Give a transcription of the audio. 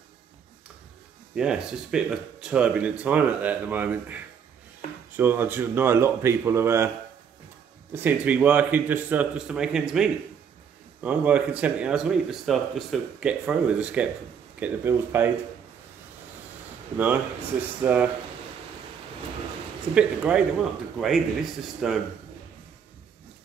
Yeah, it's just a bit of a turbulent time out there at the moment. So I just know a lot of people are they seem to be working just to make ends meet. I'm working 70 hours a week just to get through and just get the bills paid. You know, it's just it's a bit degrading. Well, not degrading. It's just.